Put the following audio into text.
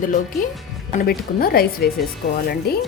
ఇందులోకి నానబెట్టుకున్న రైస్ వేసేసుకోవాలండి.